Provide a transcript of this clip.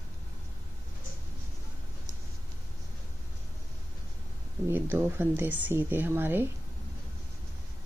ये 2 फंदे सीधे हमारे।